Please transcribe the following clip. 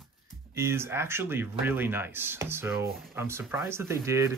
is actually really nice. So I'm surprised that they did.